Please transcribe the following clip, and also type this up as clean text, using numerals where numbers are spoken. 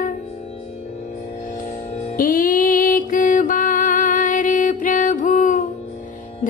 एक बार प्रभु।